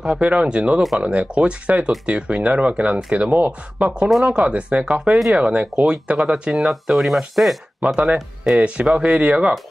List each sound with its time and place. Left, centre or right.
0.0 s speech: centre
4.1 s speech: centre
4.4 s speech: centre
6.5 s speech: centre
7.8 s speech: right